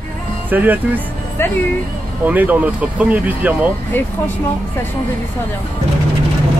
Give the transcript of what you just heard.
Salut à tous. Salut. On est dans notre premier bus birman. Et franchement, ça change des bus indiens.